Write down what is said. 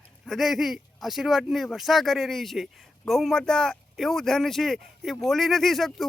હૃદયથી આશીર્વાદની વર્ષા કરી રહી છે. ગૌ માતા એવું ધન છે, એ બોલી નથી શકતું.